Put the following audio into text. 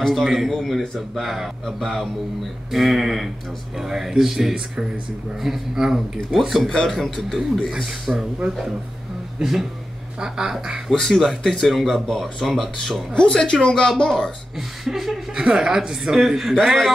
I start a movement, it's a bowel movement. This shit's crazy, bro. I don't get what compelled him to do this. Like, bro, what the fuck? Was he like, they said I don't got bars, so I'm about to show him. Who said you don't got bars? Like, I just don't get this. That's like.